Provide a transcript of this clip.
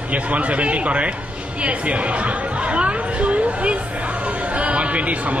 Yes, 170, correct. Yes. It's here, it's here. 1, 2 is 120 samosa.